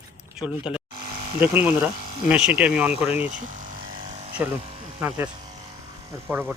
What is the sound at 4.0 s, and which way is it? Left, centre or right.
Electric shaver, right.